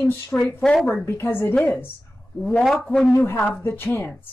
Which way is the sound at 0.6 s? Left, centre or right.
Centre.